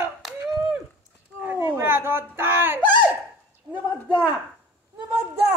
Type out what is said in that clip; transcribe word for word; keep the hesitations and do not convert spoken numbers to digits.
Anywhere I don't die. Never die. Never die.